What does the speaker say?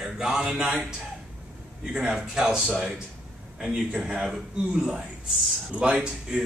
Aragonite, you can have calcite, and you can have oolites. Light